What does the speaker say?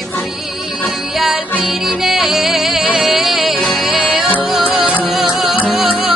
Fui al Pirineo.